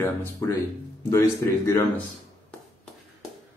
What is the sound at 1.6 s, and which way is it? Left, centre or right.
Speech, centre.